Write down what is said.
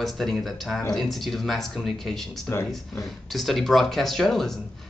Was studying at that time, the Institute of Mass Communication Studies, to study broadcast journalism.